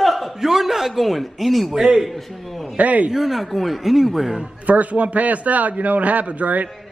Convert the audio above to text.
You're not going anywhere. Hey. Hey. You're not going anywhere. First one passed out, you know what happens, right?